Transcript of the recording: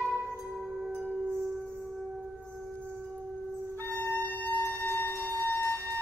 (no speech)